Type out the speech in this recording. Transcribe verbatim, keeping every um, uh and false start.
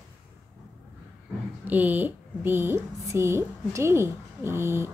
A B C D E.